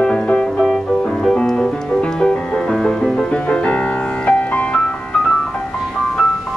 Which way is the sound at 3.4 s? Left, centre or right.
Left.